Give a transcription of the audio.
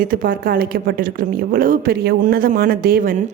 பார்க்க அழைக்கப்பட்டிருக்கிறோம். எவ்வளவு பெரிய உன்னதமான தேவன்.